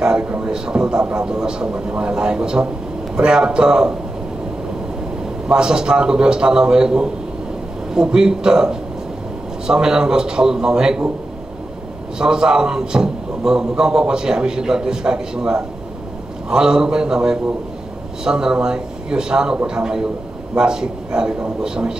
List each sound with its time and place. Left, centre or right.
0.4 s speech: right
5.5 s a man's voice: centre
12.2 s a man's voice: centre